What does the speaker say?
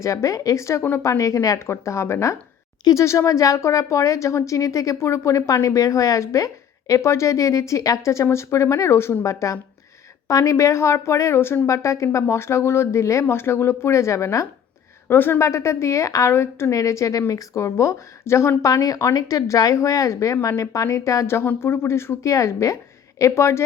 যাবে, এক্সট্রা কোনো পানি এখানে অ্যাড করতে হবে না। কিছু সময় জাল করার পরে যখন চিনি থেকে পুরোপুরি পানি বের হয়ে আসবে, এ পর্যায়ে দিয়ে দিচ্ছি 1 চা চামচ পরিমাণে রসুন বাটা। পানি বের হওয়ার পরে রসুন বাটা কিংবা মশলাগুলো দিলে মশলাগুলো পুড়ে যাবে না। রসুন বাটাটা দিয়ে আরও একটু নেড়ে চেড়ে মিক্স করব। যখন পানি অনেকটা ড্রাই হয়ে আসবে, মানে পানিটা যখন পুরোপুরি শুকিয়ে আসবে, এ পর্যায়ে।